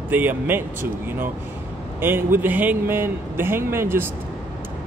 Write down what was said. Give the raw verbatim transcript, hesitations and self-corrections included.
They are meant to, you know. And with the Hangman, the Hangman just.